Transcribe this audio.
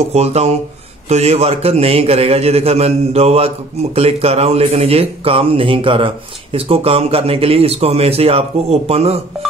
खोलता हूँ तो ये वर्क नहीं करेगा। ये देखा, मैं दो बार क्लिक कर रहा हूँ लेकिन ये काम नहीं कर रहा। इसको काम करने के लिए इसको हमेशा ही आपको ओपन।